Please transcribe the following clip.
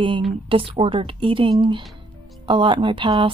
Disordered eating a lot in my past.